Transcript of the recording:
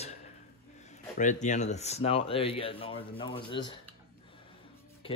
Right at the end of the snout there, you guys know where the nose is.